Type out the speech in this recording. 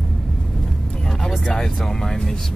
Yeah, I was guys don't mind me.